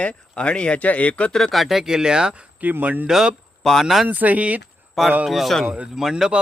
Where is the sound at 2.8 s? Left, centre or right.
Right.